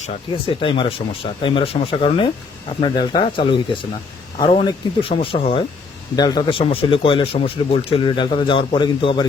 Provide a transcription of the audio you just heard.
ঠিক আছে, টাইমারের সমস্যা। টাইমারের সমস্যার কারণে আপনার ডেল্টা চালু হইতেছে না। আরও অনেক কিন্তু সমস্যা হয়, ডেল্টাতে সমস্যা হলে, কয়েলের সমস্যা হলে, বোল্ট চলে ডেল্টাতে যাওয়ার পরে কিন্তু আবার।